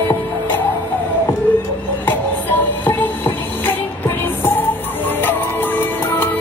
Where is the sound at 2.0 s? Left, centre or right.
Left.